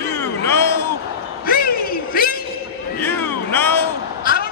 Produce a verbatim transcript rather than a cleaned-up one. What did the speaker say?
You know. P V. You know. I don't.